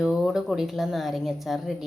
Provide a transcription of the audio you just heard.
കൂടിയിട്ടുള്ള നാരങ്ങ അച്ചാർ റെഡി.